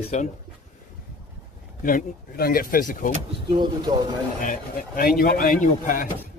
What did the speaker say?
Son. You don't get physical. Just do the door, man. Ain't your path.